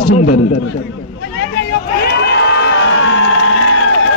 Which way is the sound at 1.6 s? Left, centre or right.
Left.